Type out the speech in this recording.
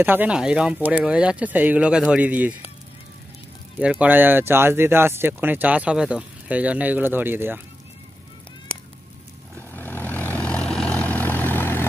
থাকে না, এরকম পড়ে রয়ে যাচ্ছে, সেইগুলোকে ধরিয়ে দিয়েছি। এর করা যাবে, চাষ দিতে আসছে এক্ষুনি, চাষ হবে তো, সেই জন্য এগুলো ধরিয়ে দেওয়া।